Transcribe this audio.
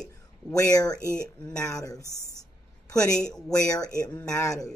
Where it matters. Put it where it matters.